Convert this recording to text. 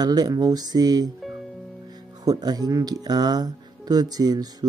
Le Mosi khut ahing gih a, tuchin.